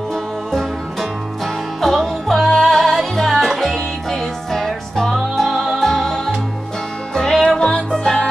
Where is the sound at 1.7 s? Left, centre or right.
Centre.